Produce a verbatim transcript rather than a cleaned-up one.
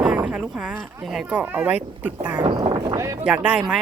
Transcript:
มากนะคะ ลูกค้ายังไงก็เอาไว้ติดตาม อยากได้ไม้